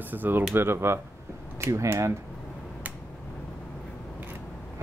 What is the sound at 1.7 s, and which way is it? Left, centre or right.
Speech, right.